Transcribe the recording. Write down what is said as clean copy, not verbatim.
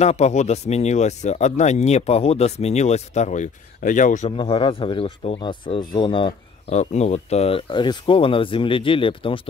Одна погода сменилась, одна непогода сменилась второй. Я уже много раз говорил, что у нас зона, ну вот, рискована в земледелии, потому что